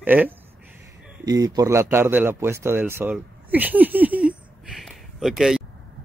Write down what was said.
¿Eh? Y por la tarde la puesta del sol. Ok.